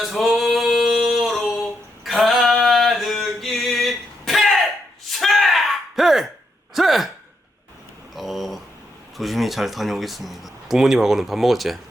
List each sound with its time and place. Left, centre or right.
0.0 s singing: centre
2.0 s male singing: centre
5.0 s gasp: centre
6.7 s sigh: centre
8.1 s a sound: centre
9.1 s speech: centre